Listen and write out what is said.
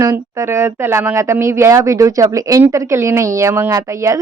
म्हणून तर चला मग आता मी या व्हिडिओची आपली एंड तर केली नाही आहे. मग आता याच.